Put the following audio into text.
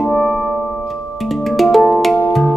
(no speech)